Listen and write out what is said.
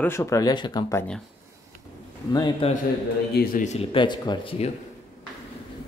Хорошая управляющая компания. На этаже, дорогие зрители, 5 квартир.